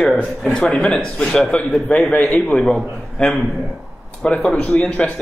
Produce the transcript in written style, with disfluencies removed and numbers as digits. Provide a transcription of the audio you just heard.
In 20 minutes, which I thought you did very, very ably, Rob. But I thought it was really interesting.